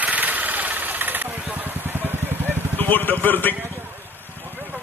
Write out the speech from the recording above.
Vote അഭ്യർത്ഥി.